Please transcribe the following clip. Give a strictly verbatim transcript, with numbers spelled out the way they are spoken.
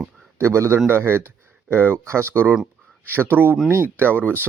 ते बलदंड आहेत. खास करून शत्रूंनी त्यावर.